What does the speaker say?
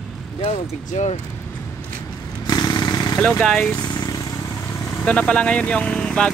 Hindi ako mag-picture. Hello guys. Ito na pala ngayon yung bago.